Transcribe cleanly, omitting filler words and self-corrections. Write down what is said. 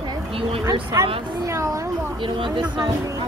Do you want your sauce? No, I want. You don't want this sauce?